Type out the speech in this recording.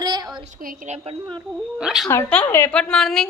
और इसको एक रैपट मारू। हटा रेपट मारने।